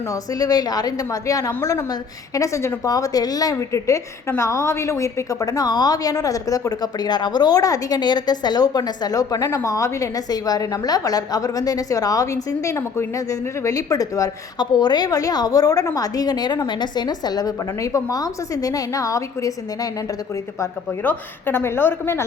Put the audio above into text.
சிலுவையில் அறைந்த மாதிரி நம்மளும் நம்ம என்ன செஞ்சிடணும்? பாவத்தை எல்லாம் விட்டுட்டு நம்ம ஆவியில் உயிர்ப்பிக்கப்படணும். ஆவியானவர் அதற்கு தான் கொடுக்கப்படுகிறார். அவரோட அதிக நேரத்தை செலவு பண்ண செலவு பண்ண நம்ம ஆவியில் என்ன செய்வார்? நம்மளை அவர் வந்து என்ன செய்வார்? ஆவியின் சிந்தை நமக்கு என்னதுன்னு வெளிப்படுத்துவார். அப்போ ஒரே வழி அவரோட நம்ம அதிக நேரம் நம்ம என்ன செய்யணும்? செலவு பண்ணணும். இப்போ மாம்ச சிந்தைனா என்ன, ஆவிக்குரிய சிந்தைனா என்னன்றது குறித்து பார்க்க போகிறோம். நம்ம எல்லோருக்குமே.